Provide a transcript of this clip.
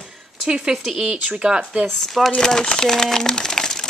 $2.50 each. We got this body lotion.